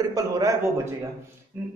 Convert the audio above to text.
Triple हो रहा है वो बचेगा।